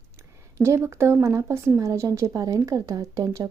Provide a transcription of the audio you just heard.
जे भक्त मनापासून महाराजांचे पारायण करतात त्यांच्या.